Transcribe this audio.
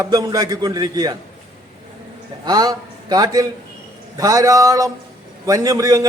ശബ്ദമുണ്ടാക്കിക്കൊണ്ടിരിക്കുകയാണ്. ആ കാട്ടിൽ ധാരാളം വന്യമൃഗങ്ങൾ.